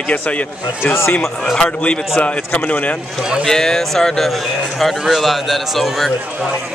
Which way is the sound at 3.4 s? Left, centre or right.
Centre.